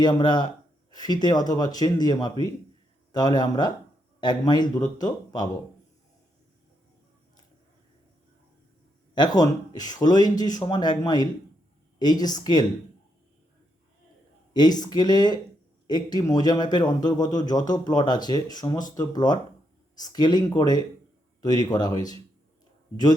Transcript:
আমরা ফিতে অথবা চেন দিয়ে মাপি, তাহলে আমরা 1 মাইল দূরত্ব পাব। এখন 16 ইঞ্চি সমান 1 মাইল, এই যে স্কেল, এই স্কেলে একটি মৌজা ম্যাপের অন্তর্গত যত প্লট আছে সমস্ত প্লট স্কেলিং করে তৈরি করা হয়েছে। যদি